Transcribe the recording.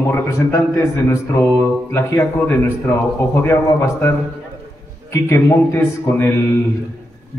Como representantes de nuestro Tlaxiaco, de nuestro Ojo de Agua, va a estar Quique Montes con el